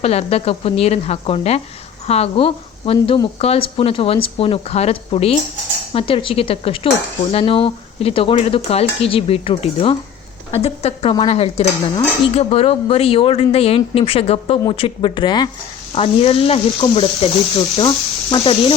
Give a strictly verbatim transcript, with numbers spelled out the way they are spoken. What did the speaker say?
ಅರ್ಧ ಕಪ್ಪು ನೀರನ್ನು ಹಾಕ್ಕೊಂಡೆ. ಹಾಗೂ ಒಂದು ಮುಕ್ಕಾಲು ಸ್ಪೂನ್ ಅಥವಾ ಒಂದು ಸ್ಪೂನು ಖಾರದ ಪುಡಿ ಮತ್ತು ರುಚಿಗೆ ತಕ್ಕಷ್ಟು ಉಪ್ಪು. ನಾನು ಇಲ್ಲಿ ತೊಗೊಂಡಿರೋದು ಕಾಲು K G beetroot ಇದು, ಅದಕ್ಕೆ ತಕ್ಕ ಪ್ರಮಾಣ ಹೇಳ್ತಿರೋದು ನಾನು. ಈಗ ಬರೋಬ್ಬರಿ ಏಳರಿಂದ ಎಂಟು ನಿಮಿಷ ಗಪ್ಪಾಗಿ ಮುಚ್ಚಿಟ್ಬಿಟ್ರೆ ಆ ನೀರೆಲ್ಲ ಹಿರ್ಕೊಂಡ್ಬಿಡುತ್ತೆ ಬೀಟ್ರೂಟು. ಮತ್ತು ಅದೇನು.